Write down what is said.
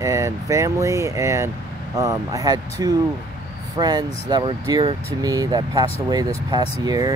And family, and I had two friends that were dear to me that passed away this past year.